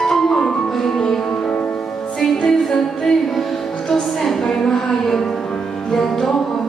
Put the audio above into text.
Хто морок переміг, це йти за тим, хто все перемагає, для того,